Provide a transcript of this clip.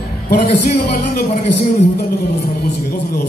Para que sigan bailando, para que sigan disfrutando con nuestra música. Gózalo.